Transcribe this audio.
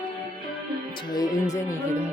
저의 인생이기도.